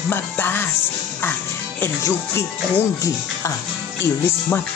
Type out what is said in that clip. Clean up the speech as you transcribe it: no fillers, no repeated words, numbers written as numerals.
My past, and Yuki Hongi, Ilis my.